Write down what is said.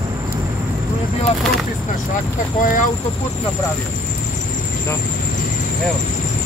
Tu je bila propisna šahta koja je autoput napravio. Da. Evo.